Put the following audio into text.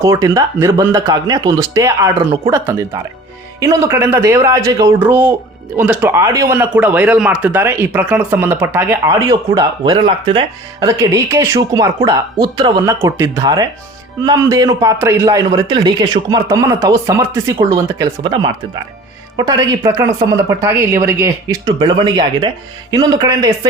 ಕೋರ್ಟಿಂದ ನಿರ್ಬಂಧಕಾಜ್ಞೆ ಅಥವಾ ಒಂದು stay order ಅನ್ನು ಕೂಡ ತಂದಿದ್ದಾರೆ. ಇನ್ನೊಂದು ಕಡೆಯಿಂದ ದೇವರಾಜೇಗೌಡರು ಒಂದಷ್ಟು ಆಡಿಯೋವನ್ನು ಕೂಡ ವೈರಲ್ ಮಾಡ್ತಿದ್ದಾರೆ. ಈ ಪ್ರಕರಣಕ್ಕೆ ಸಂಬಂಧಪಟ್ಟ ಹಾಗೆ ಆಡಿಯೋ ಕೂಡ ವೈರಲ್ ಆಗ್ತಿದೆ. ಅದಕ್ಕೆ DK Shivakumar ಕೂಡ ಉತ್ತರವನ್ನ ಕೊಟ್ಟಿದ್ದಾರೆ. ನಮ್ದೇನು ಪಾತ್ರ ಇಲ್ಲ ಎನ್ನುವ ರೀತಿಯಲ್ಲಿ DK Shivakumar ತಮ್ಮನ್ನು ತಾವು ಸಮರ್ಥಿಸಿಕೊಳ್ಳುವಂಥ ಕೆಲಸವನ್ನ ಮಾಡ್ತಿದ್ದಾರೆ. ಒಟ್ಟಾರೆಯಾಗಿ ಈ ಪ್ರಕರಣಕ್ಕೆ ಸಂಬಂಧಪಟ್ಟ ಹಾಗೆ ಇಲ್ಲಿಯವರೆಗೆ ಇಷ್ಟು ಬೆಳವಣಿಗೆ ಆಗಿದೆ. ಇನ್ನೊಂದು ಕಡೆಯಿಂದ SI.